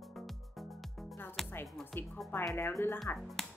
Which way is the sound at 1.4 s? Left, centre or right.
Centre.